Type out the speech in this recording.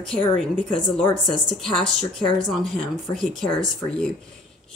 Caring, because the Lord says to cast your cares on him, for he cares for you.